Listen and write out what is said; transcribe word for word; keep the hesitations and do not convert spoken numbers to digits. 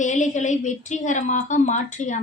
வேலைகளை வெற்றிகரமாக மாற்றி.